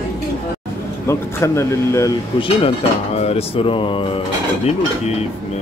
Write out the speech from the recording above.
Donc دخلنا للكوجينه نتاع restaurant بونينو كيف.